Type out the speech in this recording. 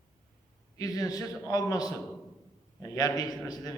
İzinsiz alması. Yani yer değiştirmesi demek.